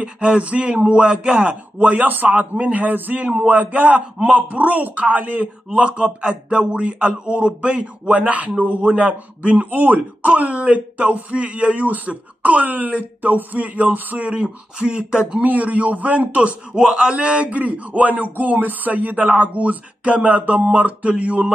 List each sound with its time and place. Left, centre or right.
0.0 s a man's voice: right
14.4 s speech: centre
15.3 s a man's voice: right
16.7 s a man's voice: centre